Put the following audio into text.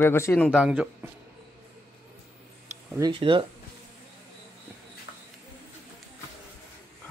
ꯉꯁꯤ ꯅꯨꯡꯗꯥꯡꯁꯨ꯫ ꯍꯧꯖꯤꯛ ꯁꯤꯗ꯫